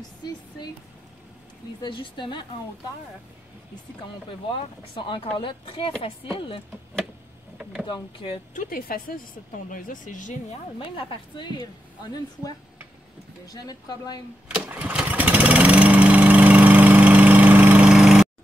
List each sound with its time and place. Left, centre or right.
1.8 s a woman's voice: left
4.3 s speech: left
7.8 s speech: left
10.8 s a woman's voice: left
14.5 s lawn mower: centre
17.8 s lawn mower: centre